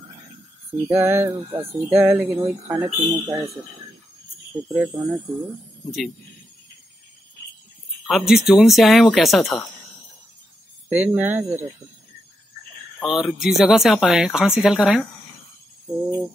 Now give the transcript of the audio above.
सुविधा है, असुविधा है, लेकिन वही खाने पीने का है, सब सेपरेट होना चाहिए। जी। आप जिस जोन से आए हैं वो कैसा था? ट्रेन में आए सर। और जिस जगह से आप आए हैं, कहाँ से चल कर आए हैं? वो।